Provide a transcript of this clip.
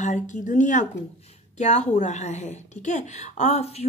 की दुनिया को क्या हो रहा है, ठीक है। A few.